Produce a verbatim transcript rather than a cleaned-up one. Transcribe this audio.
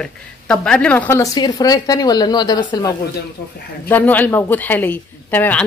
طب قبل ما نخلص، في air fryer تاني ولا النوع ده بس الموجود؟ ده المتوفر حاليا. ده النوع الموجود حاليا، تمام.